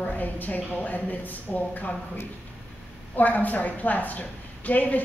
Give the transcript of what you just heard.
A table, and it's all concrete. Or, I'm sorry, plaster. David